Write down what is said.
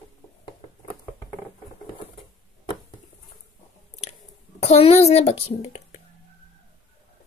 Konunuz ne bakayım bir.